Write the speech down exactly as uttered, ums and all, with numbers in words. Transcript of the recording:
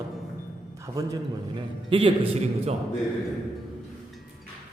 다 번지는 모양이네. 여기가 거실인 거죠? 네.